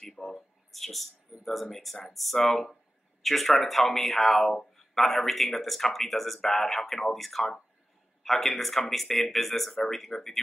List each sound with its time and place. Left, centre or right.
0.1 s speech: centre